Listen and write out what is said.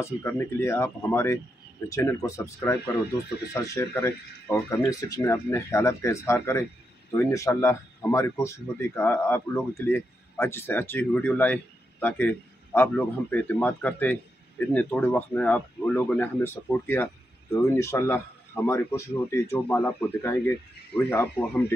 हासिल करने के लिए आप हमारे चैनल को सब्सक्राइब करें और दोस्तों के साथ शेयर करें और कमेंट सेक्शन में अपने ख्यालात का इजहार करें। तो इंशाअल्लाह हमारी कोशिश होती है कि आप लोगों के लिए अच्छी से अच्छी वीडियो लाए ताकि आप लोग हम पे एतमाद करते। इतने थोड़े वक्त में आप लोगों ने हमें सपोर्ट किया, तो इंशाअल्लाह हमारी कोशिश होती है जो माल आपको दिखाएंगे वही आपको हम।